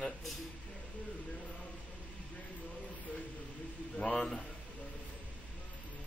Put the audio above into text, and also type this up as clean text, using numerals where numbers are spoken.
Run.